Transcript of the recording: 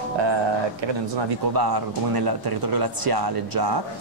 Credo in zona Vicovaro, come nel territorio laziale già.